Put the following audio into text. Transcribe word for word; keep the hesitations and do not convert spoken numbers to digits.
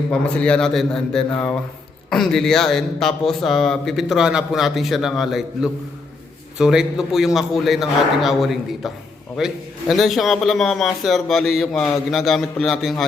Pamasilya natin and then uh, liliyain. Tapos uh, pipinturahan na po natin siya ng uh, light blue. So light blue po yung uh, kulay ng ating uh, walling dito. Okay? And then siya nga pala mga master, bali yung uh, ginagamit pala natin.